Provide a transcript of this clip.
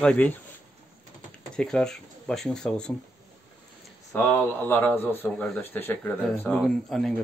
Bey, tekrar başınız sağ olsun. Sağ ol, Allah razı olsun kardeş. Teşekkür ederim. Sağ ol. Bugün annen.